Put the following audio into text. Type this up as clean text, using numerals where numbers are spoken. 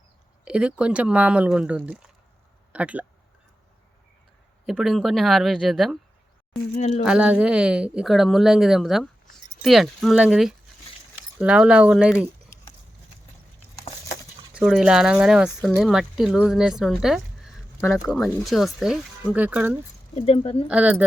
ఇది కొంచెం మామూలుగా ఉంటుంది అట్లా. ఇప్పుడు ఇంకొన్ని హార్వెస్ట్ చేద్దాం. అలాగే ఇక్కడ ముల్లంగి తెంపుదాం. తీయండి ముల్లంగిది, లావు లావు ఉన్నది చూడు, ఇలా అనగానే వస్తుంది. మట్టి లూజ్నెస్ ఉంటే మనకు మంచిగా వస్తాయి. ఇంకా ఎక్కడ ఉంది? అది.